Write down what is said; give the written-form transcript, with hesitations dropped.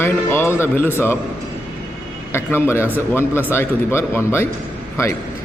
Find all the values of, এক নম্বরে আছে 1 plus I to the power 1 by 5।